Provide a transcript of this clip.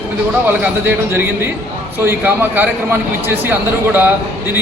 మీద కూడా వాళ్ళకి అందజేయడం జరిగింది. సో ఈ కార్యక్రమానికి విచ్చేసి అందరూ కూడా దీన్ని.